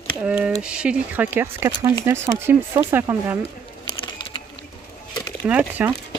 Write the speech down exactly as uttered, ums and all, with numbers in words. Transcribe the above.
Euh, Chili Crackers, quatre-vingt-dix-neuf centimes, cent cinquante grammes. Ah tiens.